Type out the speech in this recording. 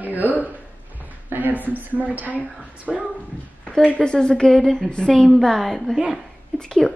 Cute. I have some summer attire on as well. I feel like this is a good same vibe. Yeah. It's cute.